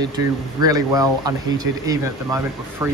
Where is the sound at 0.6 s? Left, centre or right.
Centre.